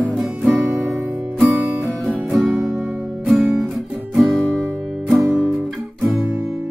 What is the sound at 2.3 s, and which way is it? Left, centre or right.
Music, centre.